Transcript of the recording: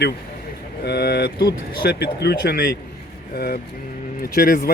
Тут ще підключений через